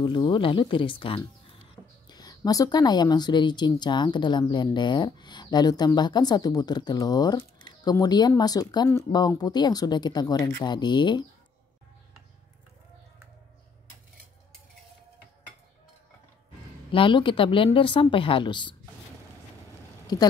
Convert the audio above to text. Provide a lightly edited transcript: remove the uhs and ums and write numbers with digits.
Dulu, lalu tiriskan. Masukkan ayam yang sudah dicincang ke dalam blender, lalu tambahkan 1 butir telur, kemudian masukkan bawang putih yang sudah kita goreng tadi. Lalu kita blender sampai halus. Kita